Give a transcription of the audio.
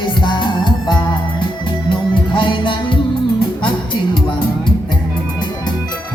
สาบาน หนุ่มไทยนั้นฮักจริงหวังแต่ง